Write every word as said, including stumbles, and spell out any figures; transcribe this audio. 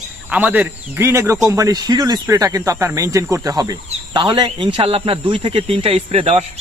আমাদের green agro কোম্পানির schedule স্প্রেটা কিন্তু আপনার মেনটেন করতে হবে। তাহলে ইনশাল্লাহ আপনার দুই থেকে তিনটা স্প্রে দেওয়ার।